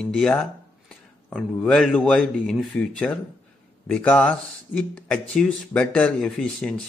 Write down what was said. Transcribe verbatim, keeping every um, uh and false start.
India and worldwide in future because it achieves better efficiency.